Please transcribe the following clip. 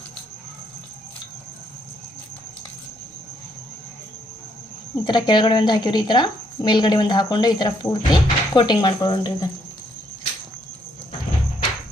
ಈ ಥರ ಕೆಳಗಡೆ ಒಂದು ಹಾಕಿವ್ರಿ, ಈ ಥರ ಮೇಲ್ಗಡೆ ಒಂದು ಹಾಕೊಂಡು ಈ ಥರ ಪೂರ್ತಿ ಕೋಟಿಂಗ್ ಮಾಡ್ಕೊಳ್ಳೋಣ್ರಿ ಇದನ್ನು.